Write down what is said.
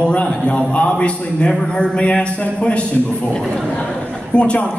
All right, y'all obviously never heard me ask that question before. I want y'all to